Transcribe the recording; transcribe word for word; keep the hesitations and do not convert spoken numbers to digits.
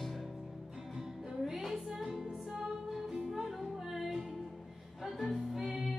The reasons all have run away, but the fear.